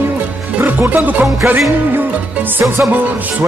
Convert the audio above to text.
Recordando com carinho seus amores, sua